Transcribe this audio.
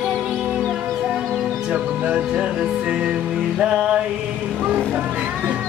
जब नजर से मिलाई।